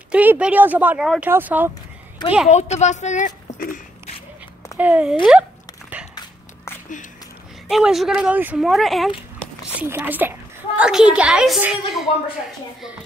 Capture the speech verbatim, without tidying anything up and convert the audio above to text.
Three videos about Naruto, so yeah. With both of us in it. Uh, yep. Anyways, we're gonna go get some water and see you guys there. Okay, guys. There's like a one percent chance.